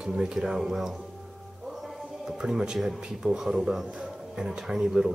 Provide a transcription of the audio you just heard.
Can make it out well, but pretty much you had people huddled up in a tiny little